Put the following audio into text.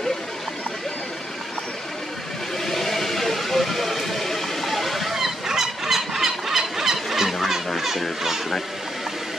Been a really nice day as well today.